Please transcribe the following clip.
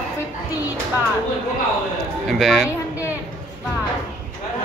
50 baht. And then 500 baht.